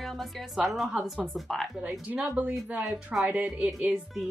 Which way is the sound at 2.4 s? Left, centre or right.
Right.